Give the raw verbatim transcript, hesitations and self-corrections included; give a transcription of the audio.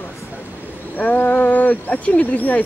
Е, а чим відрізняється?